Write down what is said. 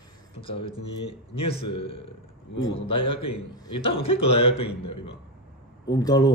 なんか別にニュースもう大学院、多分結構大学院だよ今。うんだろ。